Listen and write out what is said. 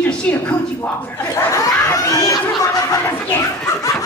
She a coochie walker. I be these two motherfuckers get.